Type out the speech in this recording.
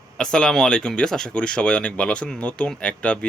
আসসালামু আলাইকুম বিয়াস, আশা করি সবাই অনেক ভালো আছেন। নতুন একটা